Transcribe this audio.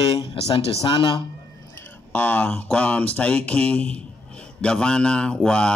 Asante sana kwa mstahiki gavana wa.